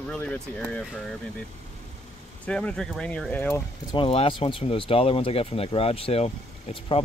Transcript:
Really ritzy area for our Airbnb. Today I'm gonna drink a Rainier Ale. It's one of the last ones from those dollar ones I got from that garage sale. It's probably